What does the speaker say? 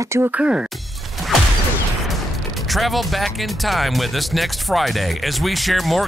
To occur. Travel back in time with us next Friday as we share more.